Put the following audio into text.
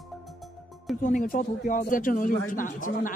做那个招投标的，在郑州就只能拿。